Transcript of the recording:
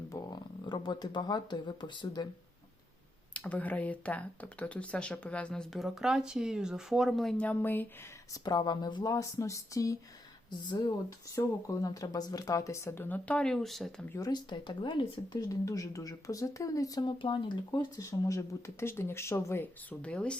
Бо роботи багато і ви повсюди виграєте. Тобто тут все, що пов'язано з бюрократією, з оформленнями, з правами власності, з от всього, коли нам треба звертатися до нотаріуса, там, юриста і так далі. Це тиждень дуже-дуже позитивний в цьому плані. Для когось це ще може бути тиждень, якщо ви судилися.